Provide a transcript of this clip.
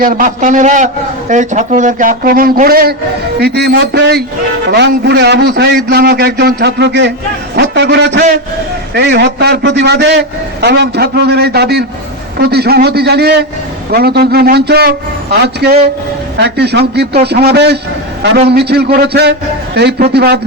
মাস্তানেরা এই ছাত্রদেরকে আক্রমণ করে ইতিমধ্যেই রংপুরে আবু সাইদ নামক একজন ছাত্রকে হত্যা করেছে। এই হত্যার প্রতিবাদে এবং ছাত্রদের এই দাবির প্রতি সংহতি জানিয়ে গণতন্ত্র মঞ্চ আজকে একটি সংক্ষিপ্ত সমাবেশ এবং মিছিল করেছে। এই প্রতিবাদ।